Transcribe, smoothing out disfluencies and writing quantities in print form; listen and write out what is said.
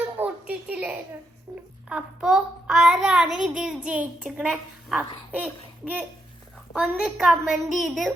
പൊട്ടിട്ടില്ലായിരുന്നു. അപ്പോ ആരാണ് ഇതിൽ ജയിച്ചിക്കണേ? ഒന്ന് കമന്റ് ചെയ്ത്.